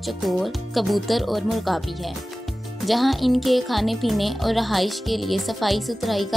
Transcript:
चकोर, कबूतर और मुर्गाबी है, जहां इनके खाने पीने और रहाइश के लिए सफाई सुथराई का।